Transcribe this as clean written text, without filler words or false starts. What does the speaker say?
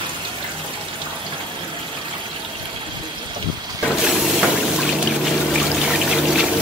(no speech)